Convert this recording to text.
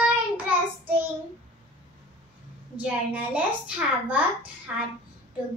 interesting. Journalists have worked hard to